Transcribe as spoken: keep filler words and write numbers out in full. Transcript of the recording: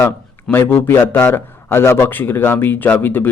ಮೆಹಬೂಬಿ Attar, ಅದಾಬಕ್ಷ ಗಿರ್ಗಾವಿ, Javeed.